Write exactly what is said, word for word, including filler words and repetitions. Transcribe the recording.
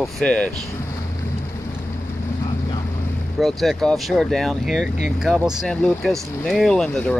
Fish. ProTech Offshore down here in Cabo San Lucas, nailing the